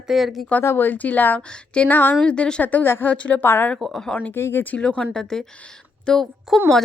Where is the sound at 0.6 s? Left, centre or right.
Left; by 2.8 s centre.